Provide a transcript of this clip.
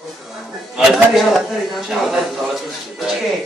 Ale tady, hele, tady, tam. Počkej.